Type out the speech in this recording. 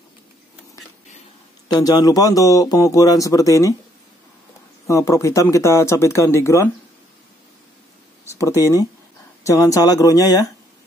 Dan jangan lupa untuk pengukuran seperti ini, probe hitam kita capitkan di ground seperti ini. Jangan salah groundnya ya.